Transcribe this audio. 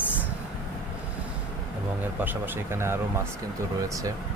এবং এর পাশাপাশি এখানে আরও মাছ কিন্তু রয়েছে।